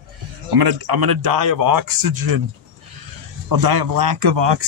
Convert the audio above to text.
I'm gonna die of oxygen. I'll die of lack of oxygen.